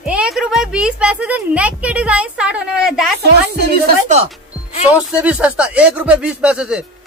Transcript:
1 रुपए 20 पैसे से नेक के डिजाइन स्टार्ट होने वाले हैं। 100 से भी सस्ता, 100 से भी सस्ता, 1 रुपए 20 पैसे से।